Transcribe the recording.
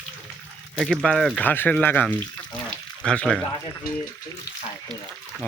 এ কি ঘাসের লাগান? ঘাস লাগান। দিয়ে খায়।